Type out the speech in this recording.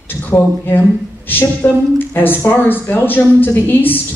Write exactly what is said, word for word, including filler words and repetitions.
To quote him, ship them as far as Belgium to the east.